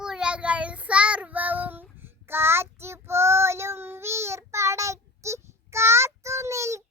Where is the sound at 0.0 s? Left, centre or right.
Centre; by 1.8 s right.